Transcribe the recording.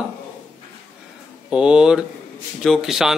और जो किसान।